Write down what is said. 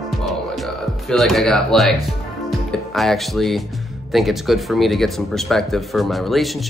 Oh my God. I feel like I got legs. I actually think it's good for me to get some perspective for my relationship.